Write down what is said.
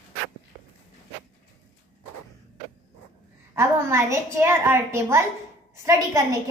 अब हमारे चेयर और टेबल स्टडी करने के।